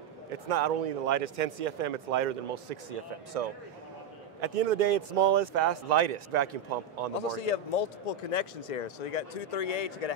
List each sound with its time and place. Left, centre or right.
0.5 s speech: right
4.4 s speech: right
7.2 s speech: left